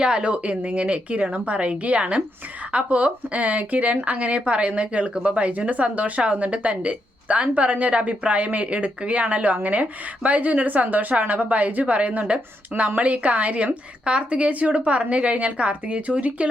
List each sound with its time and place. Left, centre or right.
0.0 s a woman's voice: right
14.0 s a woman's voice: right